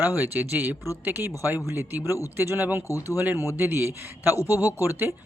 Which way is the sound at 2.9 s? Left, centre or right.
Left.